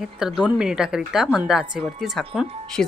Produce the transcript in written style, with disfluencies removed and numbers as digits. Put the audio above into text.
तर 2 मिनिटाकरिता मंद आचेवरती झाकून शिजवून.